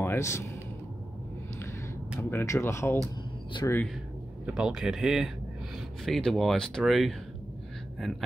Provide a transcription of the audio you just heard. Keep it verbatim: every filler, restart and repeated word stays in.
Wires. I'm going to drill a hole through the bulkhead here, feed the wires through, and